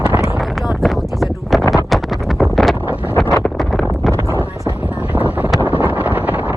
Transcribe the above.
อันนี้เป็นยอดเขาที่จะดู ขึ้นมาใช้เวลาไม่เท่าไหร่